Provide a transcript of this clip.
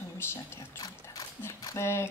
씨한테 여쭙니다. 네.